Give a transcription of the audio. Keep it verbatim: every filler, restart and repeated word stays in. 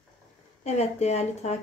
Evet değerli takipçilerim.